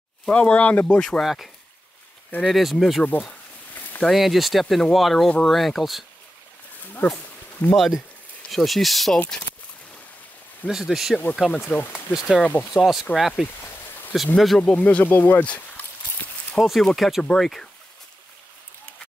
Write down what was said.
Well, we're on the bushwhack, and it is miserable. Diane just stepped in the water over her ankles. Her mud, so she's soaked. And this is the shit we're coming through. Just terrible. It's all scrappy. Just miserable, miserable woods. Hopefully we'll catch a break.